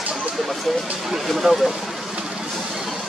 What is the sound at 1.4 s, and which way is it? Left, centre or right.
Speech, right.